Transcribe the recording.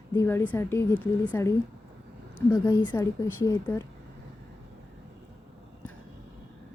दिवाळीसाठी घेतलेली साडी. बघा ही साडी कशी आहे तर.